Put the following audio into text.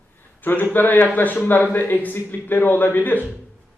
Çocuklara yaklaşımlarında eksiklikleri olabilir.